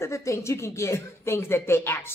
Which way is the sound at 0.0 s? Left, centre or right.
Left.